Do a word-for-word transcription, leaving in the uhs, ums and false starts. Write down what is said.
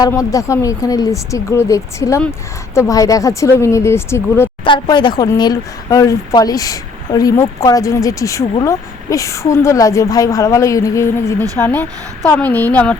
তার মধ্যে দেখো আমি এখানে লিপস্টিকগুলো দেখছিলাম, তো ভাই দেখাচ্ছিলো মিনি লিপস্টিকগুলো। তারপরে দেখো nail polish remove করার জন্য যে টিস্যুগুলো বেশ সুন্দর লাগছে। ভাই ভালো ভালো ইউনিক ইউনিক জিনিস আনে, তো আমি নিইনি আমার।